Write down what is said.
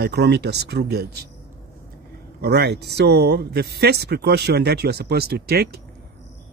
Micrometer screw gauge. Alright, so the first precaution that you are supposed to take